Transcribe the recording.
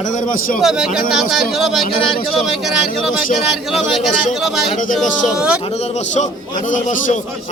8500, 8500, 8500, 8500, 8500, 8500।